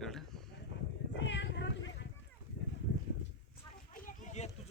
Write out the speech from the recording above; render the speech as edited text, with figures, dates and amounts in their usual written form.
इकडं.